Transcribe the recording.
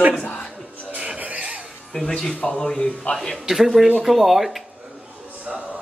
Those eyes. They literally follow you. Like, Do you think we look alike?